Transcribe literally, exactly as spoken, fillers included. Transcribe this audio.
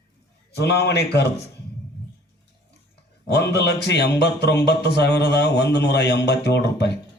ಚುನಾವಣೆ ಖರ್ಚು ಒಂದು ಲಕ್ಷ ಎಂಬತ್ತೊಂಬತ್ತು ಸಾವಿರದ ಒಂದು ನೂರ ಎಂಬತ್ತೇಳು ರೂಪಾಯಿ.